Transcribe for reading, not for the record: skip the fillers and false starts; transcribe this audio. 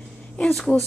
And school.